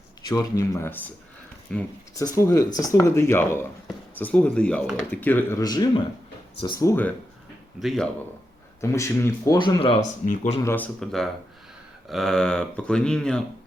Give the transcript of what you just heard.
Чорні меси. Ну, це слуги диявола. Це слуги диявола. Такі режими — це слуги диявола. Тому що мені кожен раз випадає поклоніння.